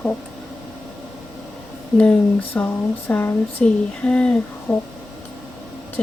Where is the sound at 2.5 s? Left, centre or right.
Left.